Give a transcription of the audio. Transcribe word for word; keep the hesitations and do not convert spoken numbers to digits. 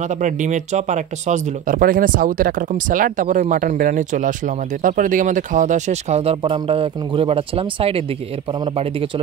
তারপরে ডিমের চপ আর একটা সস দিল। তারপর এখানে সাউথের একরকম স্যালাড, তারপরে মাটন বিরিয়ানি চলে আসলো আমাদের। তারপরে দিকে আমাদের খাওয়া দাওয়া শেষ। খাওয়া দাওয়ার পর আমরা এখন ঘুরে বেড়াচ্ছিলাম সাইডের দিকে। এরপর আমরা বাড়ির দিকে চলে।